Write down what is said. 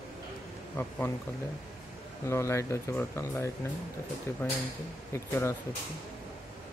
Open କଲେ ଲୋ light ଅଛି, ବର୍ତ୍ତମାନ ଲାଇଟ୍ ନାହିଁ, ତ ସେଥିପାଇଁ ଏମିତି ପିକ୍ଚର୍ ଆସୁଛି।